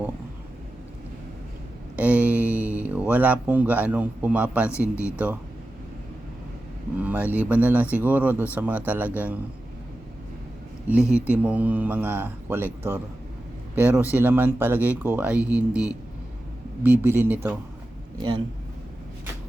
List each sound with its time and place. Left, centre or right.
2.0 s speech: centre
7.0 s a man's voice: centre
10.8 s a man's voice: centre
13.7 s a man's voice: centre
16.8 s a man's voice: centre
18.2 s a man's voice: centre